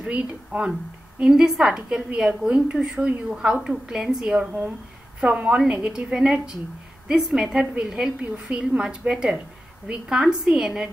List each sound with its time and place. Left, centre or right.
0.0 s a woman's voice: centre